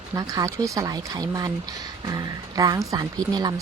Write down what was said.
นะคะ ช่วยสลายไขมัน ล้างสารพิษในลำ